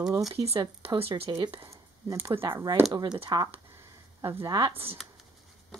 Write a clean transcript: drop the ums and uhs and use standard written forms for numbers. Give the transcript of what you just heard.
A little piece of poster tape and then put that right over the top of that.